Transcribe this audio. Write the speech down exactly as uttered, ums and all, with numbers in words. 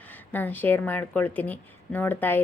ನಾನು ಶೇರ್ ಮಾಡ್ಕೊಳ್ತೀನಿ, ನೋಡ್ತಾ.